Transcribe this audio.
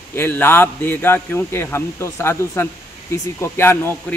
ये लाभ देगा, क्योंकि हम तो साधु संत किसी को क्या नौकरी।